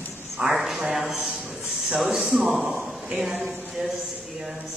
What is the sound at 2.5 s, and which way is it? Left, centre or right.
Speech, centre.